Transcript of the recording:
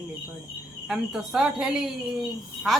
પડે. આમ તો ઠેલી. હાથ.